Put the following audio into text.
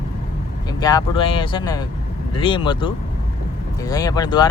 કેમ કે આપણું અહીંયા છે ને ડ્રીમ હતું કે અહીંયા પણ.